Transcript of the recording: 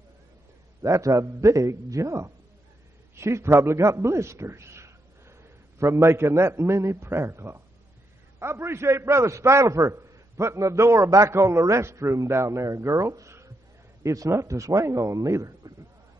That's a big job. She's probably got blisters from making that many prayer cloths. I appreciate Brother Stanifer putting the door back on the restroom down there, girls. It's not to swing on, neither.